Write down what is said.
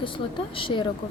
Кислота широко.